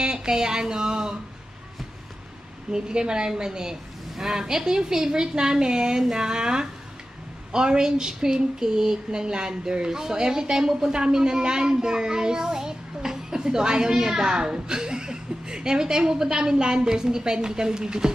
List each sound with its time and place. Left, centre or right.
0.0 s speech: centre
2.7 s a woman's voice: centre